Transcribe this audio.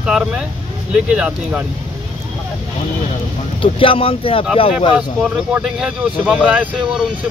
Car में लेके जाते हैं गाड़ी। तो क्या मानते हैं आप, क्या हुआ? अपने पास कॉल रिकॉर्डिंग है जो शिवम राय से और उनसे।